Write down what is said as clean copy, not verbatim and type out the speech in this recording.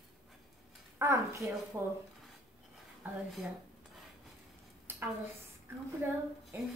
I'm careful. I just scoop it up and.